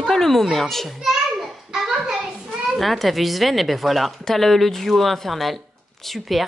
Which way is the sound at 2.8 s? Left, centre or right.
Centre.